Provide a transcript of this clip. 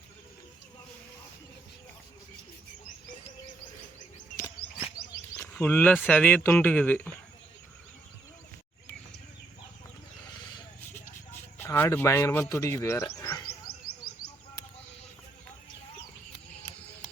ஃபுல்லாக சதையே துண்டுக்குது. ஆடு பயங்கரமாக துடிக்குது வேற.